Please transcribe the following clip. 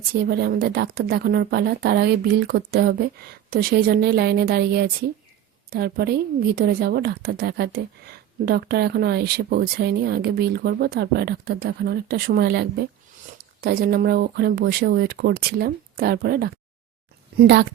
এবারে আমাদের ডাক্তার দেখানোর পালা, তার আগে বিল করতে হবে, তো সেই জন্যই লাইনে দাঁড়িয়ে আছি। তারপরেই ভিতরে যাব ডাক্তার দেখাতে। ডক্টর এখনও এসে পৌঁছায়নি, আগে বিল করব তারপরে ডাক্তার দেখানো অনেকটা সময় লাগবে, তাই জন্য আমরা ওখানে বসে ওয়েট করছিলাম। তারপরে ডাক্তার।